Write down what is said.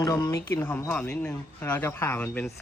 ดมมีกลิ่นหอมๆนิดนึง เราจะผ่ามันเป็น